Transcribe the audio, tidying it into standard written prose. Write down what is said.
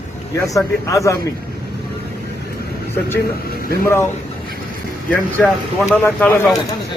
यासाठी आज आम्ही सचिन भीमराव यांच्या तोंडाला काळं लावून.